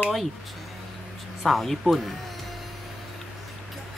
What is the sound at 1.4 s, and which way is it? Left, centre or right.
Speech, centre.